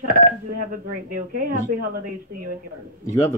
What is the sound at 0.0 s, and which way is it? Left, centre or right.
A woman's voice, right.